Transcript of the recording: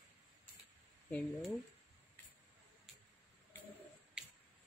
Hello.